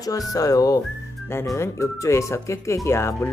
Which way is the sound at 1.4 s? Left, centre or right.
Left.